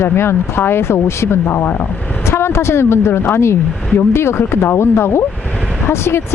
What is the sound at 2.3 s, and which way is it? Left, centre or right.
Speech, left.